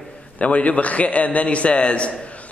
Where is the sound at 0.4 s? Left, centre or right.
Left.